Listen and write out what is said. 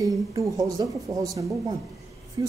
In to house number 1. If you